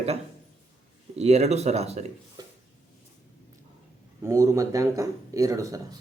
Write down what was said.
2 ಸರಾಸರಿ, 3 ಮಧ್ಯಾಂಕ, 2 ಸರಾಸರಿ.